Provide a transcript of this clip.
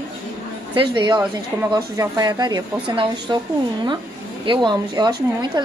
Vocês veem, ó, gente, como eu gosto de alfaiataria. Por sinal, eu estou com uma. Eu amo, eu acho muito